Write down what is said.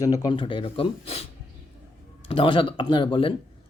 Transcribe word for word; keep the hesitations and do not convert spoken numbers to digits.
জন্য কণ্ঠটা এরকম। তো আমার সাথে আপনারা বলেন।